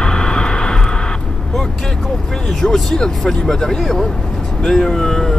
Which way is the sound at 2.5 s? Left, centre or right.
Centre.